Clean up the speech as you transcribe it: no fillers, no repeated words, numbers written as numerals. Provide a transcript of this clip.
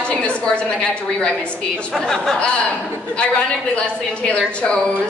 Watching the scores, I'm like, I have to rewrite my speech. Ironically, Leslie and Taylor chose.